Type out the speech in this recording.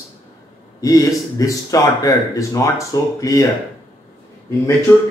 is distorted, it is not so clear. In mature